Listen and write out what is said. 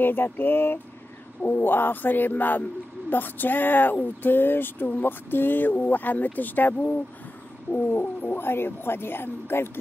Dekê û axirê me bexçe û tişt û mixtî û hemû tişt hebû û erê bi Xwedê em gelkî.